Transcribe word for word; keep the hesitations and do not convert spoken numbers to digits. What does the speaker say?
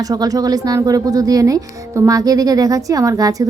সকাল সকালে স্নান করে পুজো দিয়ে নেই। তো মাকে এদিকে দেখাচ্ছি আমার গাছে।